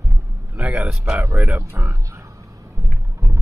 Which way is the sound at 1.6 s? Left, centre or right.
Right.